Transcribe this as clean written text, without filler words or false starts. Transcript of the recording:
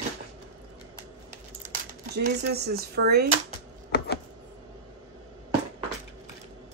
Jesus is free.